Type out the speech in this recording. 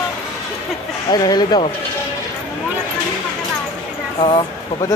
Ay, no, hello daw. Mumulat kami padala sa Pinas. Oo, papadala.